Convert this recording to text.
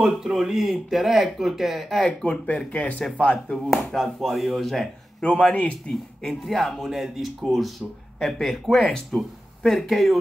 Contro l'Inter, ecco il perché si è fatto buttare fuori José. Romanisti, entriamo nel discorso. È per questo, perché io